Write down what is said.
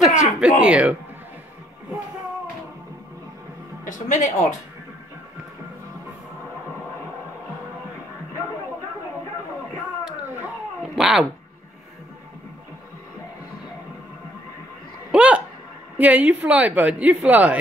That's your video. It's a minute odd. Wow. What? Yeah, you fly, bud. You fly.